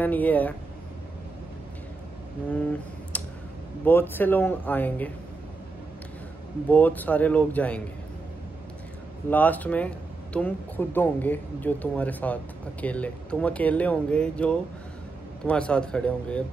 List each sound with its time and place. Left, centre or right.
0.0 s speech: centre
2.5 s speech: centre
6.7 s speech: centre
9.3 s speech: centre